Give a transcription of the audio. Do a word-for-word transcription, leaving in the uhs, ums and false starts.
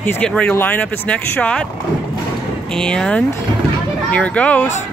He's getting ready to line up his next shot. And here it goes.